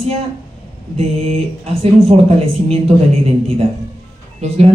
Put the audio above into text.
De hacer un fortalecimiento de la identidad. Los grandes